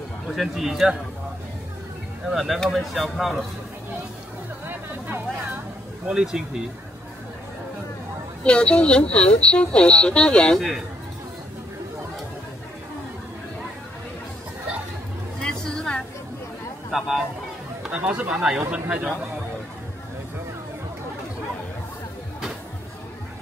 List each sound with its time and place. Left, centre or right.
0.4 s speech: centre
2.2 s speech: centre
4.6 s a sound: right
6.0 s speech: centre
8.5 s a woman's voice: centre
15.4 s a sound: centre
16.9 s speech: centre
17.9 s speech: right